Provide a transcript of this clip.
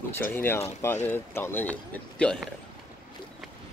你小心点啊，把这挡着你，别掉下来了。